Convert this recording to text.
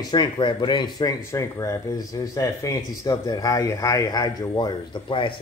Shrink wrap, but it ain't shrink wrap. It's that fancy stuff that hide your wires, the plastic.